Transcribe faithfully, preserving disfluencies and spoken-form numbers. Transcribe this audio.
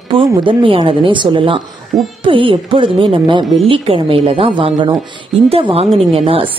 உப்பு முதன்மையானதுன்னே சொல்லலாம். உப்பு எப்பொழுதுமே நம்ம வெள்ளிக்கிழமையில தான் வாங்கணும். இந்த வாங்குனீங்கன்னா.